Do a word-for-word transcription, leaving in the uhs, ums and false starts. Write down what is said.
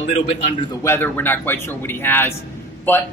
A little bit under the weather. We're not quite sure what he has, but